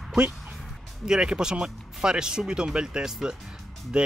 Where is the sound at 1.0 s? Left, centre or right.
Centre.